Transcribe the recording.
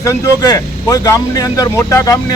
સંજોગે કોઈ ગામની અંદર, મોટા ગામની.